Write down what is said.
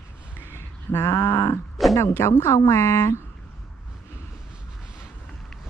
Đó, cánh đồng trống không à.